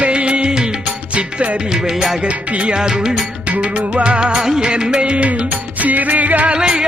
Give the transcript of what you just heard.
சித்தறிவை அகற்றி அருள் குருவா என்னை சிறுகலை.